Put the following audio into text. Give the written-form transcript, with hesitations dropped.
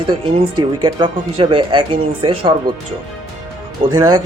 ইনিংসটি উইকেটরক্ষক হিসেবে এক ইনিংসে সর্বোচ্চ। অধিনায়ক।